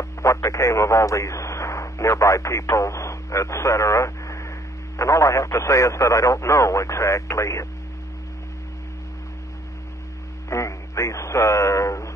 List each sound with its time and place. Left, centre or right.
0.0 s speech: left
10.5 s speech: left